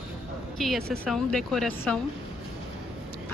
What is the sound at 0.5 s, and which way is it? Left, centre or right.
A woman's voice, centre.